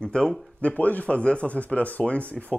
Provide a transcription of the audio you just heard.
Então, depois de fazer essas respirações e